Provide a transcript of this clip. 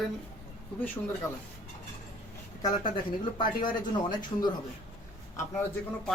খুবই সুন্দর কালার। কালারটা দেখেন, এগুলো পার্টি ওয়ারের জন্য অনেক সুন্দর হবে। আপনারা যে কোনো।